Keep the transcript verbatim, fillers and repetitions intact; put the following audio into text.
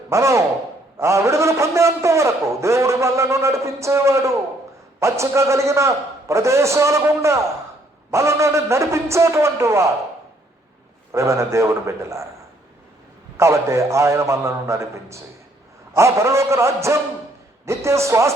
మనం ఆ విడుదల పొందేంత వరకు దేవుడు మనలను నడిపించేవాడు. పచ్చిక కలిగిన ప్రదేశాల గుండా మనల్ని నడిపించేటువంటి వాడు. ప్రియమైన దేవుని బిడ్డలారా, కాబట్టి ఆయన మనలను నడిపించి ఆ పరలోక రాజ్యం నిత్య స్వాస్థ్యం.